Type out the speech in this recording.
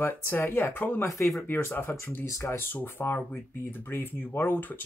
But yeah, probably my favourite beers that I've had from these guys so far would be the Brave New World, which